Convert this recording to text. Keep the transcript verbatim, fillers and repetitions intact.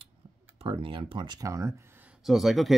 Pardon the unpunched counter. So I was like, okay,